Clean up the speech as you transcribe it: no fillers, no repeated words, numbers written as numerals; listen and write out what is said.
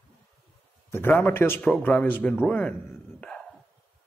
The Grammateus program has been ruined.